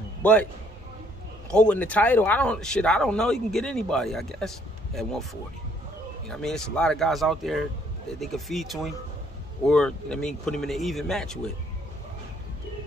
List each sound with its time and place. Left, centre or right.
0.2 s a man's voice: centre
1.5 s speech: centre